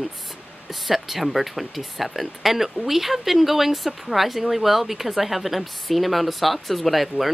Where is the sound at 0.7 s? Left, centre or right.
Centre.